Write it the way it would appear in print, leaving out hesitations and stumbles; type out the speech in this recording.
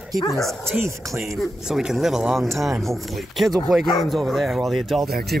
Keeping his teeth clean so he can live a long time, hopefully. Kids will play games over there while the adult activities.